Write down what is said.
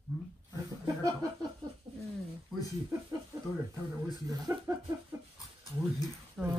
うん、ありがとう。美味しい。どれ食べて美味しいかな。美味しい。